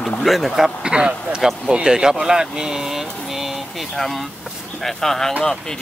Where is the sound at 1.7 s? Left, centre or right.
Centre.